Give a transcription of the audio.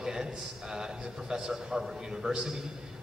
Dance. He's a professor at Harvard University.